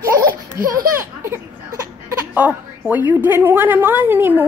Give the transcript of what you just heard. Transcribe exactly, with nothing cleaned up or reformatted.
Oh, well, you didn't want him on anymore.